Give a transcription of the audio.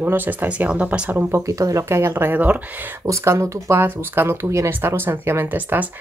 Algunos estáis llegando a pasar un poquito de lo que hay alrededor, buscando tu paz, buscando tu bienestar, o sencillamente estás